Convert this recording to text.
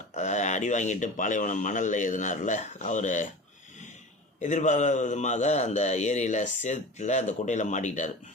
அடி வாங்கிட்டு பாலைவனம் மணலில் எதுனார்ல, அவர் எதிர்பாராத விதமாக அந்த ஏரியில் சேத்துல அந்த குட்டையில் மாட்டிக்கிட்டார்.